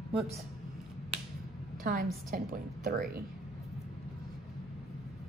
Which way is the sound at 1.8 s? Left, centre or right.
Right.